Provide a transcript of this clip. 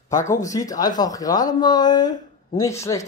Packung sieht einfach gerade mal nicht schlecht.